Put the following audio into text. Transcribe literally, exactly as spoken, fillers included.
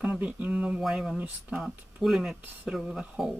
Gonna be in the way when you start pulling it through the hole.